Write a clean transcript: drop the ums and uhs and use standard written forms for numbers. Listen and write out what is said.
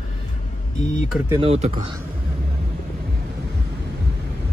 І картина отака.